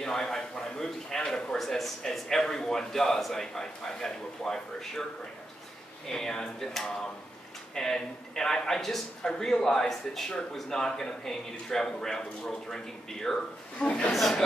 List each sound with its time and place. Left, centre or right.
0.0 s speech: centre
1.6 s a man's voice: centre
6.0 s a man's voice: centre
7.7 s a man's voice: centre
13.7 s speech: left
14.1 s speech: centre